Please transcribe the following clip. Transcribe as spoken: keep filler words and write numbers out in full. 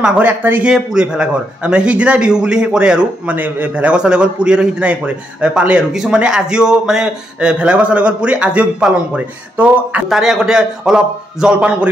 মাঘৰ এক তাৰিখে পুৰে ভেলাঘৰ, মানে সেইদিনাই বিহু বুলিহে কৰে আৰু মানে ভেলাঘৰ চেলাঘৰ পুৰি আৰু সেইদিনাই কৰে পালে আৰু কিছুমানে আজিও মানে ভেলাঘৰ চেলাঘৰ পুৰি আজিও পালন কৰে। তো তাৰে আগতে অলপ জলপান কৰি।